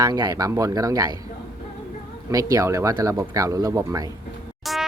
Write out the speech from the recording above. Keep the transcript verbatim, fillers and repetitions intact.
ล่างใหญ่ปั๊มบนก็ต้องใหญ่ ไม่เกี่ยวเลยว่าจะระบบเก่าหรือระบบใหม่